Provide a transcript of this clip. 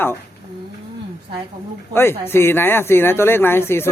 สายของลุงพล เอ้ย สาย สี่ไหนอ่ะสี่ไหนตัวเลขไหน4